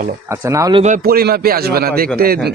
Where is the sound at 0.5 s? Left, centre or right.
Centre.